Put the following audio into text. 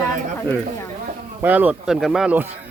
เออ มาโหลดเอิ้นกันมาโหลด